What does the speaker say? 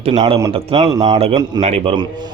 நாடக மன்றத்தினால் நாடகம் நடைபெறும்.